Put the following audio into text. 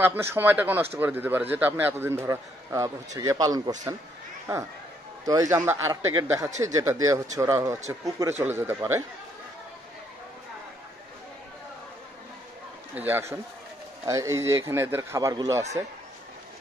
আপনার সময়টাকে নষ্ট করে দিতে পারে, যেটা আপনি এতদিন ধরে হচ্ছে গিয়ে পালন করছেন। হ্যাঁ, তো এই যে আমরা আরেকটা গেট দেখাচ্ছি, যেটা দিয়ে হচ্ছে ওরা হচ্ছে পুকুরে চলে যেতে পারে। এই যে আসুন, এই যে এখানে এদের খাবারগুলো আছে।